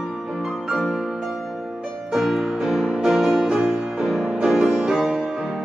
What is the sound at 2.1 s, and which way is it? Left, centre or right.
Music, centre.